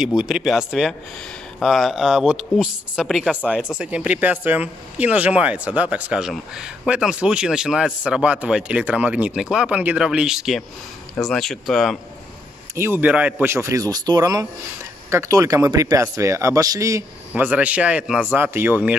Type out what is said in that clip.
Будет препятствие. Вот ус соприкасается с этим препятствием и нажимается, да, так скажем. В этом случае начинает срабатывать электромагнитный клапан гидравлический, значит, и убирает почвофрезу в сторону. Как только мы препятствие обошли, возвращает назад ее в